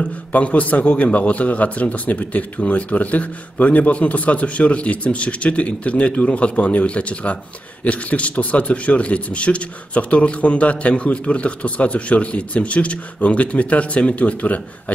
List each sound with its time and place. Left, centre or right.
0.0 s a man's voice: left